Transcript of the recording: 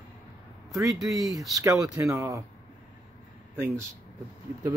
3D skeleton things. The